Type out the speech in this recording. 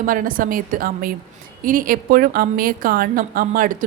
മരണസമയത്ത് അമ്മയും. ഇനി എപ്പോഴും അമ്മയെ കാണണം, അമ്മ അടുത്ത്.